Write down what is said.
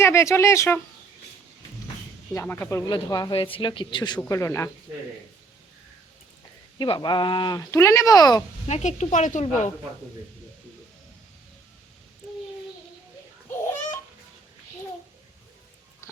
যাবে, চলে এসো। জামা কাপড়গুলো ধোয়া হয়েছিল, কিচ্ছু শুকোলো না। কি বাবা, তুলে নেব নাকি একটু পরে তুলবো?